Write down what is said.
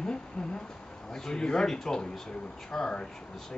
Actually, you already told me, you said it would charge the same.